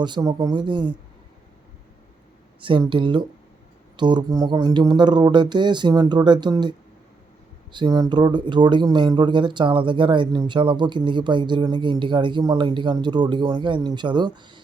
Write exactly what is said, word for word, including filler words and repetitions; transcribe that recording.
ముఖం ఇది సెంటిల్లు, తూర్పు ముఖం. ఇంటి ముందర రోడ్ అయితే సిమెంట్ రోడ్ అయితే ఉంది. సిమెంట్ రోడ్ రోడ్డుకి మెయిన్ రోడ్డుకి అయితే చాలా దగ్గర, ఐదు నిమిషాలు అబ్బో కిందికి పైకి తిరగడానికి, ఇంటికాడికి మళ్ళీ ఇంటికాడ నుంచి రోడ్డుకి పోవడానికి ఐదు నిమిషాలు.